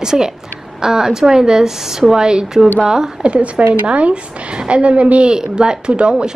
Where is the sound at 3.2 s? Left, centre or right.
Right.